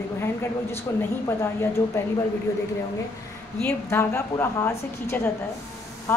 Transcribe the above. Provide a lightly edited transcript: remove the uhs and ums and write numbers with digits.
देखो hand cut work जिसको नहीं पता या जो पहली बार वीडियो देख रहे होंगे, ये धागा पूरा हाथ से खींचा जाता है।